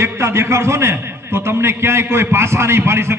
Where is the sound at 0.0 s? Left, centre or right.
Right.